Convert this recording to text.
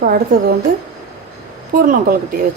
இப்போ அடுத்தது வந்து பூரணம் கொழுக்கட்டையை.